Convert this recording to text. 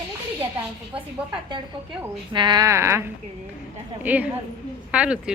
નીકળી ગયા તા પછી બપા તડકો કેવો હોય. હા, એ સારું થયું.